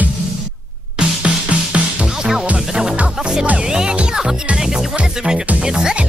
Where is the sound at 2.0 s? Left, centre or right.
Centre.